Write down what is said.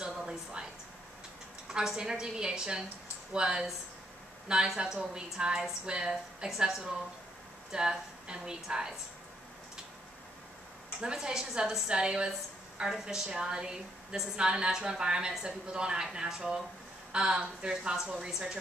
The least liked. Our standard deviation was not acceptable weak ties with acceptable death and weak ties. Limitations of the study was artificiality. This is not a natural environment, so people don't act natural. There's possible researcher